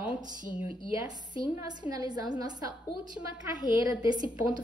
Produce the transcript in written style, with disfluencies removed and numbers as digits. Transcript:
Prontinho, e assim nós finalizamos nossa última carreira desse ponto.